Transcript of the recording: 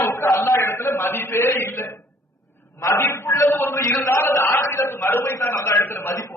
அல்லாஹ் இடத்துல மதிப்பே இல்லை. மதிப்புள்ளது ஒன்று இருந்தால் அது ஆகிரத்து மறுமை தான் அல்லாஹ் இடத்துல மதிப்பு.